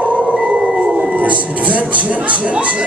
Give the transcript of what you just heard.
This adventure.